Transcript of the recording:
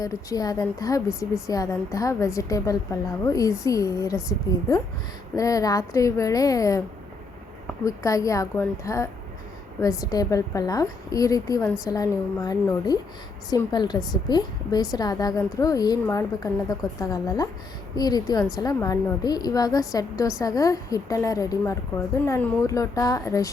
ರುಚಿಯಾದಂತಹ ಬಿಸಿ ಬಿಸಿಯಾದಂತಹ vegetable pulao easy recipe ಇದು. ಅಂದರೆ ರಾತ್ರಿ ವೇಳೆ ಕ್ವಿಕ್ಕಾಗಿ ಆಗುವಂತಹ ವೆಜಿಟೇಬಲ್ ಪಲಾವ್. ಈ ರೀತಿ ಒಂದು ಸಲ ನೀವು ಮಾಡಿ ನೋಡಿ. Simple recipe. ಬೇಸರ ಆದಾಗಂತೂ ಏನು ಮಾಡ್ಬೇಕು ಅನ್ನೋದು ಗೊತ್ತಾಗಲ್ಲಲ್ಲ, ಈ ರೀತಿ ಒಂದು ಸಲ ಮಾಡಿ ನೋಡಿ. ಇವಾಗ ಸೆಟ್ ದೋಸೆಗೆ ಹಿಟ್ಟನ್ನು ರೆಡಿ ಮಾಡ್ಕೊಳ್ಳೋದು. ನಾನು 3 ಲೋಟ.